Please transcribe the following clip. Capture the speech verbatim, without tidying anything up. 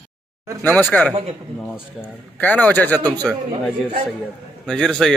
नमस्कार. नमस्कार. काय नाव आहे चाचा तुमचं? नजीर सय्यद. नजीर सय्यद.